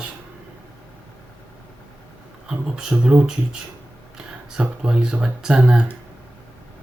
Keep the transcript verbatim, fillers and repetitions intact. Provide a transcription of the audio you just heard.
Albo przywrócić, zaktualizować cenę.